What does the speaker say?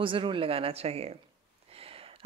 वो ज़रूर लगाना चाहिए।